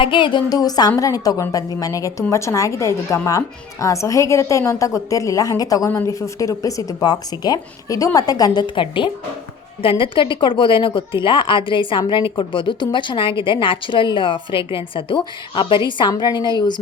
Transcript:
ಹಾಗೆ ಇದೊಂದು ಸಾಂಬ್ರಾಣಿ ತೊಗೊಂಡು ಬಂದ್ವಿ ಮನೆಗೆ. ತುಂಬ ಚೆನ್ನಾಗಿದೆ ಇದು ಘಮ. ಸೊ ಹೇಗಿರುತ್ತೆ ಏನೋ ಅಂತ ಗೊತ್ತಿರಲಿಲ್ಲ, ಹಾಗೆ ತೊಗೊಂಡು ಬಂದ್ವಿ. 50 ರುಪೀಸ್ ಇದು ಬಾಕ್ಸಿಗೆ. ಇದು ಮತ್ತು ಗಂಧದ ಕಡ್ಡಿ. ಗಂಧದ ಕಡ್ಡಿ ಕೊಡ್ಬೋದೇನೋ ಗೊತ್ತಿಲ್ಲ, ಆದರೆ ಈ ಸಾಂಬ್ರಾಣಿ ಕೊಡ್ಬೋದು. ತುಂಬ ಚೆನ್ನಾಗಿದೆ, ನ್ಯಾಚುರಲ್ ಫ್ರೇಗ್ರೆನ್ಸ್ ಅದು. ಬರೀ ಸಾಂಬ್ರಾಣಿನ ಯೂಸ್.